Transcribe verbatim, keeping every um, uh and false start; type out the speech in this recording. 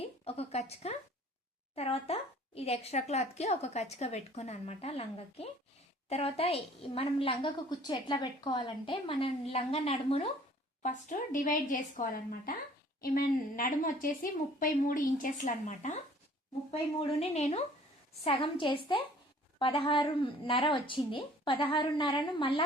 ఒక కచ్చక, తర్వాత ఇది ఎక్స్ట్రా క్లాత్కి ఒక కచ్చక పెట్టుకున్నాను అనమాట లంగకి. తర్వాత మనం లంగకు కుచ్చు ఎట్లా పెట్టుకోవాలంటే మనం లంగ నడుమును ఫస్ట్ డివైడ్ చేసుకోవాలన్నమాట. ఈమె నడుము వచ్చేసి ముప్పై మూడు ఇంచెస్లు అనమాట. ముప్పై మూడుని నేను సగం చేస్తే పదహారున్నర వచ్చింది. పదహారున్నరను మళ్ళా.